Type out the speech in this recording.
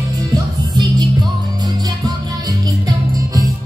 Doce de coco, de abóbora e quentão.